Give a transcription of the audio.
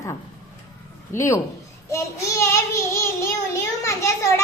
थांब. Leave. LEAVE, leave. Leave म्हणजे सोडा.